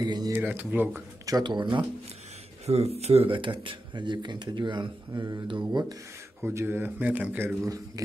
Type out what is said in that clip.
Szegény Élet vlog csatorna fölvetett egyébként egy olyan dolgot, hogy miért nem kerül.